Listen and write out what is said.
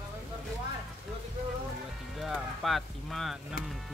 2, 3, 4, 5, 6,